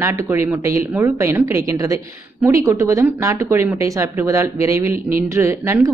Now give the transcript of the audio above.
நாட்டுக்கோழி முட்டையில் முழு பயனும் கிடைக்கின்றது. முடி கொட்டுவதும் நாட்டுக்கோழி முட்டை சாப்பிடுவதால் விரைவில் நின்று நன்கு.